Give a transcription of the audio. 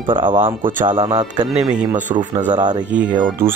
पर आवाम को चालानात करने में ही मसरूफ़ नज़र आ रही है और दूसरी।